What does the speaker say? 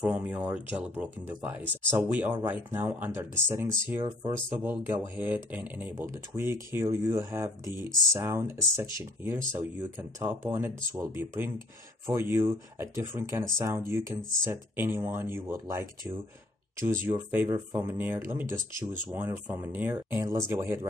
from your jailbroken device. So we are right now under the settings here. First of all, go ahead and enable the tweak. Here you have the sound section here, so you can tap on it. This will be bring for you a different kind of sound. You can set anyone you would like to choose your favorite from here. Let me just choose one from here, and let's go ahead.